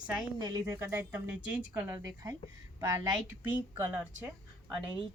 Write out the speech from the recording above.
સાઇનને લીધે કદાચ તમને ચેન્જ કલર દેખાય, પણ આ light pink colour છે અને એની.